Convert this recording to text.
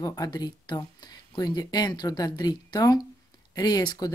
A dritto. Quindi entro dal dritto, riesco.